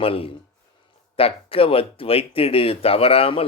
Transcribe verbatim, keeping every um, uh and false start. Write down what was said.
தக்க வைத்திடு தவறாமல்.